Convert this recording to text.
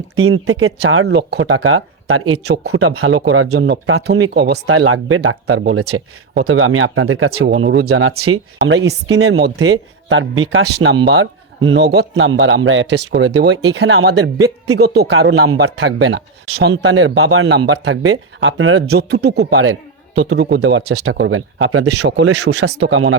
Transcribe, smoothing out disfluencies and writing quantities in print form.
3 থেকে 4 লক্ষ টাকা তার এই চক্ষুটা ভালো করার জন্য প্রাথমিক অবস্থায় লাগবে ডাক্তার বলেছে। অতএব আমি আপনাদের কাছে অনুরোধ জানাচ্ছি, আমরা স্ক্রিনের মধ্যে তার বিকাশ নাম্বার, নগদ নাম্বার আমরা অ্যাটেস্ট করে দেব। এখানে আমাদের ব্যক্তিগত কারো নাম্বার থাকবে না, সন্তানের বাবার নাম্বার থাকবে। আপনারা যতটুকু পারেন ততটুকু দেওয়ার চেষ্টা করবেন। আপনাদের সকলের সুস্বাস্থ্য কামনা।